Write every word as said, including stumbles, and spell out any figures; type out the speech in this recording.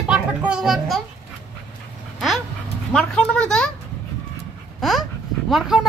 পাট পাট করে দেবো একদম। হ্যাঁ, মার খাও না বলে? হ্যাঁ, মার খাও না।